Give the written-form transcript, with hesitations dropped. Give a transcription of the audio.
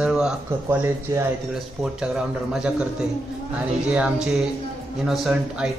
सर्व अख्खं कॉलेज जे आहे तिकडे स्पोर्टच्या ग्राउंडवर मजा करते आणि जे आमचे इनोसंट I.